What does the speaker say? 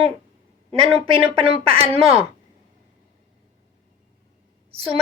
Pinanumpaan mo.